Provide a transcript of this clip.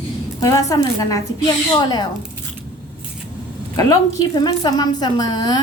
ข่อยว่าส่ำนั้นก็น่าสิเพียงพอแล้ว ก็ลงคลิปให้มันสม่ำเสมอ